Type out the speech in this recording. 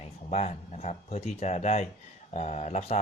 ของบ้านนะครับ เพื่อที่จะได้ รับทราบ